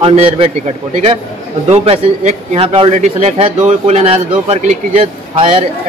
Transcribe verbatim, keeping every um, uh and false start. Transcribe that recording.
अनरिजर्वेड ticket को, ठीक है। तो दो पैसे एक यहाँ पे ऑलरेडी सेलेक्ट है, दो को लेना है तो दो पर क्लिक कीजिए, फायर।